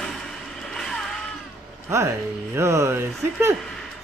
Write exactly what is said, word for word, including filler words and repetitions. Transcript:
Aïe, aïe, c'est quoi?